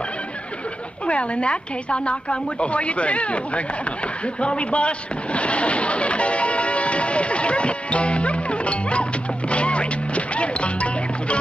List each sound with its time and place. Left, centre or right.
1.0 s a woman's voice: left
9.5 s music: left